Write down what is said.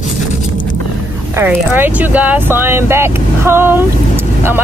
All right, you guys, so I am back home. I